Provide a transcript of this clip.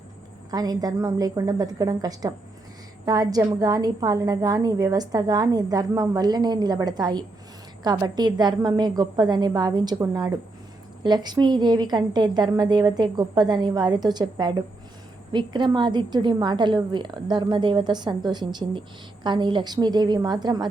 కానీ ధర్మం లేకుండా బతకడం కష్టం. రాజ్యం కానీ, పాలన కానీ, వ్యవస్థ కానీ ధర్మం వల్లనే నిలబడతాయి. కాబట్టి ధర్మమే గొప్పదని భావించుకున్నాడు. లక్ష్మీదేవి కంటే ధర్మదేవతే గొప్పదని వారితో చెప్పాడు. విక్రమాదిత్యుడి మాటలు ధర్మదేవత సంతోషించింది. కానీ లక్ష్మీదేవి మాత్రం.